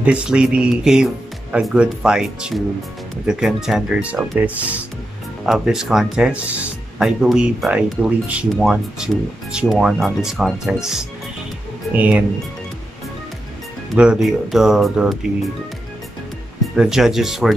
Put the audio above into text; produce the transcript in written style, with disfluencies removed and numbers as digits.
This lady gave a good fight to the contenders of this contest. I believe she won on this contest, and the judges were